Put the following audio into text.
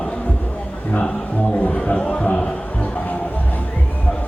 นะโมตัสสะ